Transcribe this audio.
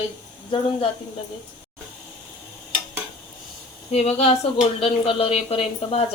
जळून जातील लगेच. हे बघा, असं गोल्डन कलर येईपर्यंत भाजा.